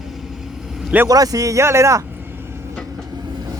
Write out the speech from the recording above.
เร็วกว่า104เยอะเลยเนาะ